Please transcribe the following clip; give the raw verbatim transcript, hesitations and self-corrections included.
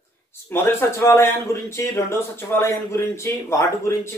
మొదటి సచివాలయాన్ని గురించి, రెండో సచివాలయాన్ని గురించి, వాటి గురించి.